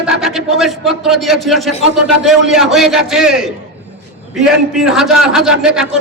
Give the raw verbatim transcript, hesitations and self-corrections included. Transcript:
তাকে প্রবেশপত্র দিয়েছিল, সে কতটা দেউলিয়া হয়ে গেছে। বিএনপির হাজার হাজার নেতা।